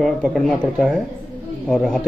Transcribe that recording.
पकड़ना पड़ता है और।